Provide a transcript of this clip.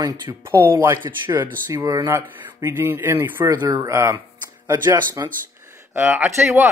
To pull like it should to see whether or not we need any further adjustments. I tell you what,